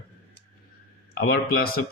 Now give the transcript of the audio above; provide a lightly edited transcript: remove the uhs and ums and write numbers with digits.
আবার প্লাসে।